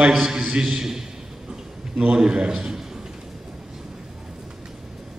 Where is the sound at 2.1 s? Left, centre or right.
Right.